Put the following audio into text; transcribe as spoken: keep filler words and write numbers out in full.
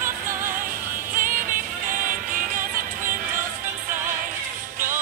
Light, gleaming, thinking as it dwindles from sight. No.